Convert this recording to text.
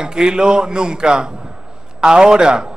Tranquilo nunca. Ahora.